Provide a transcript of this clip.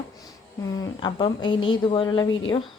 അപ്പം ഇനി ഇതുപോലുള്ള വീഡിയോ.